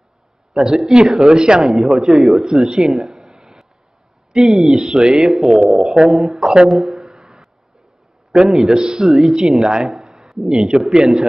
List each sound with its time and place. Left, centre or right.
0.5 s speech: centre
1.6 s speech: centre
1.9 s speech: centre
3.1 s a sound: right
4.3 s a man's voice: right
6.2 s speech: right
6.7 s a sound: right
8.3 s speech: centre
9.0 s speech: centre
9.6 s speech: right
9.9 s a sound: right
10.3 s speech: centre